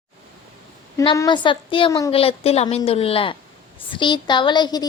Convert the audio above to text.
நம்ம சத்தியமங்கலத்தில் அமைந்துள்ள ஸ்ரீ தவளகிரி